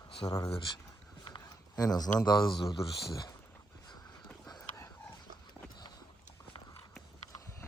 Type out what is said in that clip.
Zarar verir. En azından daha hızlı öldürür sizi.